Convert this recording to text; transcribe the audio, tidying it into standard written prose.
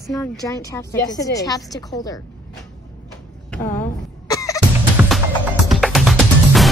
It's not a giant chapstick. it's Yes, it is. A chapstick holder. Oh.